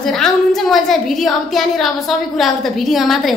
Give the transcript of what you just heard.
हजुर आउनुहुन्छ, मैले चाहिँ भिडियो अब त्यहाँनिर अब सबै कुराहरू त भिडियोमा मात्रै।